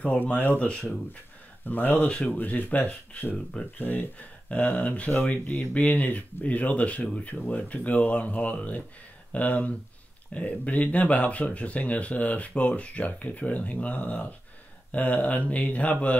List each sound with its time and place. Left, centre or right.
0.0 s speech: left
1.7 s speech: left
2.0 s speech: centre
2.3 s speech: left